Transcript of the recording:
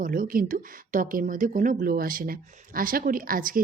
ফলেও কিন্তু ত্বকের মধ্যে কোনো গ্লো আসে না। আশা করি আজকের।